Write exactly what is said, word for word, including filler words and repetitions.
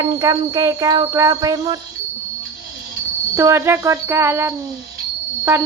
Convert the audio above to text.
คำไก่เก่ากล่าวไปหมด ตัวสะกดกาลัน ฟัน